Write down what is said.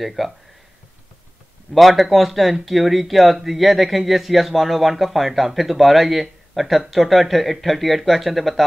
का। What constant Curie क्या होती है, ये देखें, ये CS 101 का फाइनल टर्म। फिर दोबारा ये टोटल 38 क्वेश्चन थे, बता।